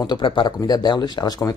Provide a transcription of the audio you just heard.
Enquanto eu preparo a comida delas, elas comem.